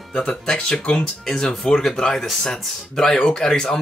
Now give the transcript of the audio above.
Dat het tekstje komt in zijn voorgedraaide set. Draai je ook ergens anders.